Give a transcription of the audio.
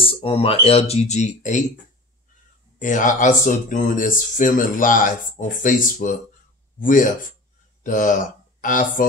On my LG G8, and I also doing this filming live on Facebook with the iPhone.